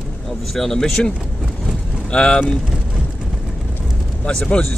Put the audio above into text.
Obviously on a mission. I suppose it's